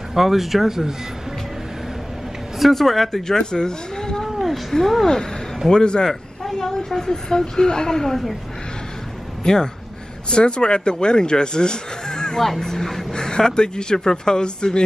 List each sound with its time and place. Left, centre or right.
0.1 s speech: centre
2.6 s speech: centre
3.3 s speech: left
4.2 s a sound: centre
5.0 s speech: left
6.0 s a sound: centre
6.9 s speech: centre
7.2 s speech: left
9.4 s speech: left
12.4 s speech: centre
13.1 s a sound: left
13.5 s speech: left